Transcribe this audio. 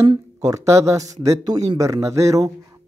Cortadas de tu invernadero.